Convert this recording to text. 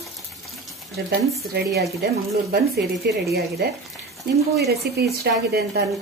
Buns ರೆಡಿಯಾಗಿದೆ. Mangaluru buns ಈ ರೀತಿ ರೆಡಿಯಾಗಿದೆ. ನಿಮಗೂ ಈ ರೆಸಿಪಿ ಇಷ್ಟ ಆಗಿದೆ ಅಂತ.